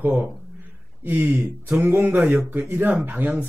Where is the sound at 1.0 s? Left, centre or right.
Right.